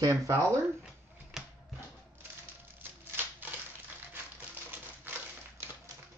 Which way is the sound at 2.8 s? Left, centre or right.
Right.